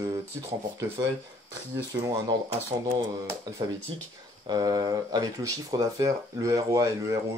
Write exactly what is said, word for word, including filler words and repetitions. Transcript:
Titres en portefeuille triés selon un ordre ascendant euh, alphabétique, euh, avec le chiffre d'affaires, le R O A et le R O E.